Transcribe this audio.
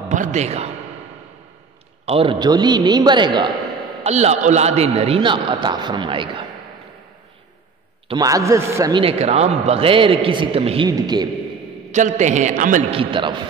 भर देगा और झोली नहीं भरेगा, अल्लाह औलाद नरीना अता फरमाएगा। तो मुअज़्ज़ज़ सामीन कराम, बग़ैर किसी तमहीद के चलते हैं अमल की तरफ।